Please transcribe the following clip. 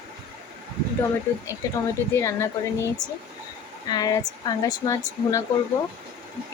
একটা টমেটো দিয়ে রান্না করে নিয়েছি। আর আজ পাঙ্গাস মাছ ভুনা করব।